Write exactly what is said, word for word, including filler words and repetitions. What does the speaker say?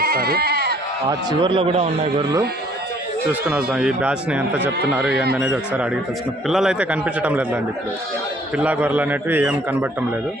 ఒకసారి ఆ చివర్లో కూడా ఉన్నాయి గొర్రెలు, చూసుకుని వద్దాం. ఈ బ్యాచ్ని ఎంత చెప్తున్నారు ఏందనేది ఒకసారి అడిగి తెలుసుకుందాం. పిల్లలు అయితే కనిపించడం లేదండి ఇప్పుడు. పిల్ల గొర్రెలు అనేటివి ఏం కనబడటం లేదు.